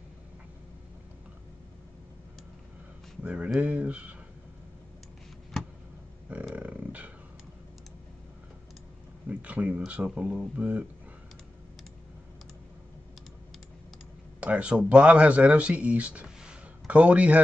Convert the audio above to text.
There it is. And let me clean this up a little bit. All right, so Bob has NFC East. Cody has